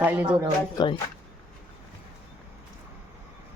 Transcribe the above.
ખાઈ લીધું ને હવે નીકળી.